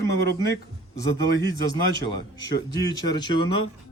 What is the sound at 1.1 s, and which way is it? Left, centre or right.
A man's voice, left.